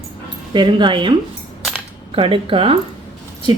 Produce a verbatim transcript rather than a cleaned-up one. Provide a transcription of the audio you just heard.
பெருங்காயம், கடுக்காய்.